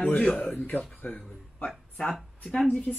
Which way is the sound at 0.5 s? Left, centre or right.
Left.